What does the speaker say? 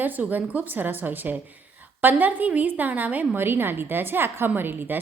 સુગંધ ખૂબ સરસ હોય છે. 15થી 20 દાણા મેં મરીના લીધા છે, આખા મરી લીધા.